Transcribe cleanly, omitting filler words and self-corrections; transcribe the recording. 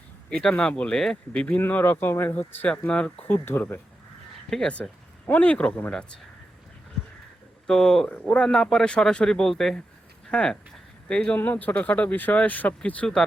এটা না বলে বিভিন্ন রকমের হচ্ছে আপনার খুঁত ধরবে, ঠিক আছে? অনেক রকমের আছে। তো ওরা না পারে সরাসরি বলতে, হ্যাঁ, তো এই জন্য ছোটোখাটো বিষয় সব কিছু তারা।